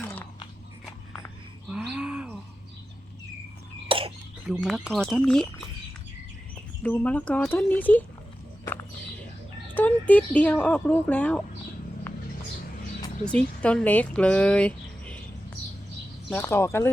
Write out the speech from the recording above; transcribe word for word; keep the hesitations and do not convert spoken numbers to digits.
ว้าว ดูมะละกอต้นนี้ ดูมะละกอต้นนี้สิ ต้นติดเดียวออกลูกแล้ว ดูสิ ต้นเล็กเลยมะละกอก็เหลือ